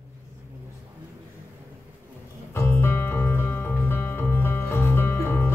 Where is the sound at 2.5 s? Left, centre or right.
Left.